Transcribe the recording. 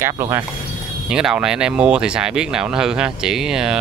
Cáp luôn ha. Những cái đầu này anh em mua thì xài biết nào nó hư ha, chỉ.